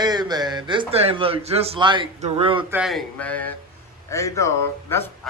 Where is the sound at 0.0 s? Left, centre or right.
Centre.